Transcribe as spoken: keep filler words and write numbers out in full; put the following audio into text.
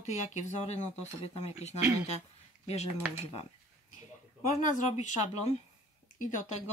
Jakie wzory, no to sobie tam jakieś narzędzia bierzemy, używamy. Można zrobić szablon i do tego.